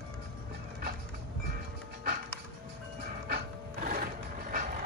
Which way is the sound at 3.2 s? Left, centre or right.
Right.